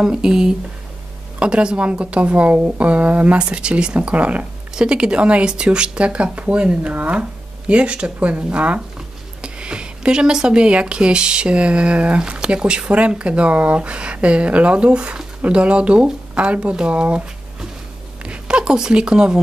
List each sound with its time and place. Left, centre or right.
0.0 s speech: centre